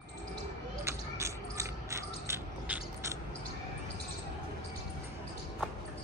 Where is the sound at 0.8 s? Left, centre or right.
Centre.